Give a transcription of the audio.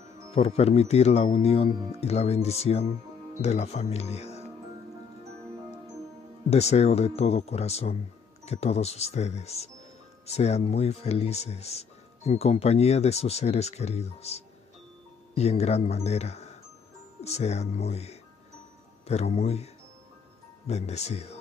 por permitir la unión y la bendición de la familia. Deseo de todo corazón que todos ustedes sean muy felices en compañía de sus seres queridos y en gran manera sean muy, pero muy bendecidos.